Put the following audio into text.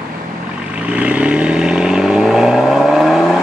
(no speech)